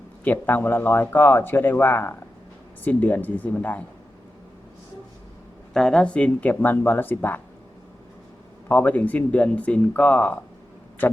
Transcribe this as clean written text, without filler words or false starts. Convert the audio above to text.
เก็บตังค์วันละ100ก็เชื่อได้ว่า สิ้นเดือนซินซื้อมันได้ แต่ถ้าซินเก็บมันวันละ10 บาท พอไปถึงสิ้นเดือนซินก็ จะ